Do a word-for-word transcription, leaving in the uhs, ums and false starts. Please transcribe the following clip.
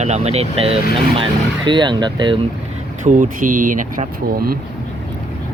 เราไม่ได้เติมน้ำมันเครื่องเราเติม ทู ที นะครับผม